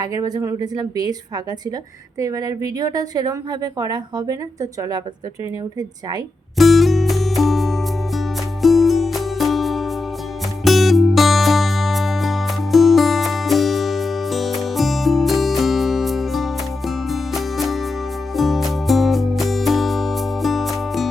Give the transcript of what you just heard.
আগেরবার যখন উঠেছিলাম বেশ ফাঁকা ছিল, তো এবার আর ভিডিওটা সেরমভাবে করা হবে না। তো চলো আপাতত ট্রেনে উঠে যাই।